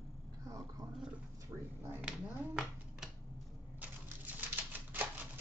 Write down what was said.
Kyle Connor, 399.